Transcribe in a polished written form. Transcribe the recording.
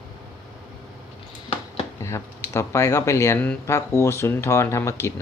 นะครับ ต่อไปก็เป็นเหรียญพระครูสุนทรธรรมกิจ